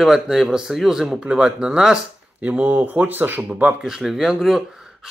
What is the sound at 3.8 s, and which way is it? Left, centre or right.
Speech, centre.